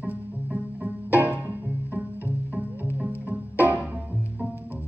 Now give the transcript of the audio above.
(no speech)